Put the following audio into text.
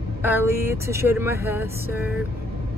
Early to straighten my hair, so.